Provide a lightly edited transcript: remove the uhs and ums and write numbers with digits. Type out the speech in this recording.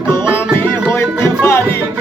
তো আমি হইতে পারি।